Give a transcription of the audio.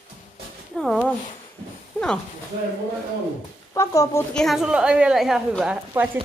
Joo. No. Semmoinen on. Pakoputkihan sulla on vielä ihan hyvä, paitsi.